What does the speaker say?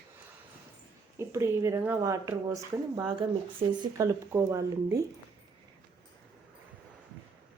ఇప్పుడు ఈ విధంగా వాటర్ పోసుకొని బాగా మిక్స్ చేసి కలుపుకోవాలండి.